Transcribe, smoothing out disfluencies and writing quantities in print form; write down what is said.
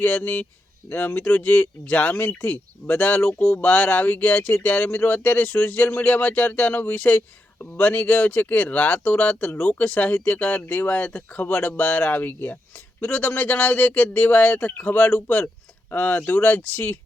ની મિત્રો જે જામીનથી બધા લોકો બહાર આવી ગયા છે. ત્યારે મિત્રો, અત્યારે સોશિયલ મીડિયામાં ચર્ચાનો વિષય બની ગયો છે કે રાતોરાત લોક સાહિત્યકાર દેવાયત ખવડ બહાર આવી ગયા. મિત્રો, તમને જણાવી દઈએ કે દેવાયત ખવડ ઉપર ધ્રુવરાજસિંહ.